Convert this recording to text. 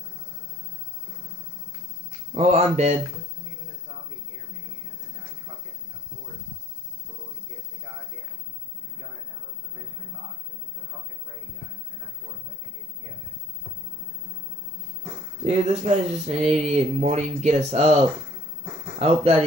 Oh, I'm dead. There wasn't even a zombie near me, and then I fucking, of course, go to get the goddamn gun out of the mystery box, and it's a fucking ray gun, and of course I can't even get it. Dude, this guy's just an idiot and won't even get us up. I hope that